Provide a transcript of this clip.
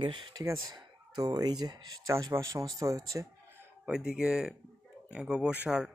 ঠিক আছে। তো এই যে চাষবাস সমস্ত হচ্ছে, ওইদিকে গোবর সার।